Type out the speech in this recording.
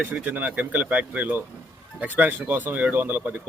చెందిన కెమికల్ ఫ్యాక్టరీలో ఎక్స్పాన్షన్ కోసం 710.